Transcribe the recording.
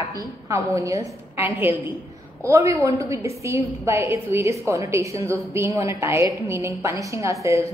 Happy, harmonious and healthy, or we want to be deceived by its various connotations of being on a diet, meaning punishing ourselves,